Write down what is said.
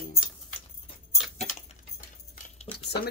Somebody